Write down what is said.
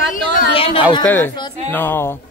¿A ustedes? No.